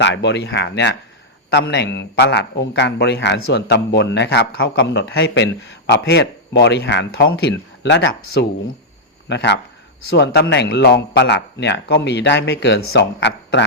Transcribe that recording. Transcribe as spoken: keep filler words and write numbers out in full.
สายบริหารเนี่ย ตำแหน่งปลัดองค์การบริหารส่วนตำบลนะครับเขากำหนดให้เป็นประเภทบริหารท้องถิ่นระดับสูง นะครับ ส่วนตำแหน่งรองปลัดเนี่ยก็มีได้ไม่เกิน สอง อัตรา